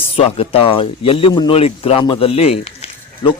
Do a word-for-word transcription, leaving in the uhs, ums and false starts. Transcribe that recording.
ಸ್ವಾಗತ. ಎಲ್ಲಿ ಮುನ್ನೋಳಿ ಗ್ರಾಮದಲ್ಲಿ. ಲೋಕ.